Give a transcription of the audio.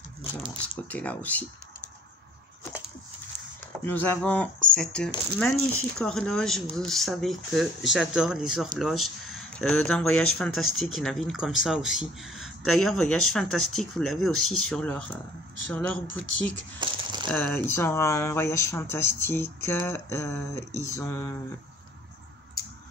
Nous avons ce côté-là aussi. Nous avons cette magnifique horloge. Vous savez que j'adore les horloges. Dans Voyage Fantastique, il y en avait une comme ça aussi. D'ailleurs, Voyage Fantastique, vous l'avez aussi sur leur boutique. Ils ont un Voyage Fantastique. Ils ont...